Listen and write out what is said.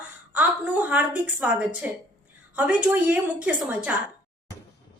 આપનું હાર્દિક સ્વાગત છે. હવે જોઈએ મુખ્ય સમાચાર.